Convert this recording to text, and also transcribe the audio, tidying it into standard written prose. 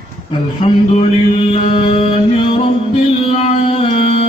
الحمد لله رب العالمين.